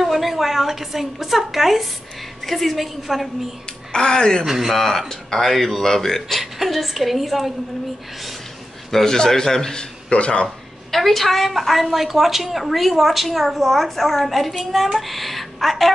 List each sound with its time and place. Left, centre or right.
0.0 s a woman's voice: centre
3.9 s speech: centre
4.5 s speech: centre
4.7 s a woman's voice: centre
8.9 s speech: centre; by 10.5 s left
10.9 s a woman's voice: centre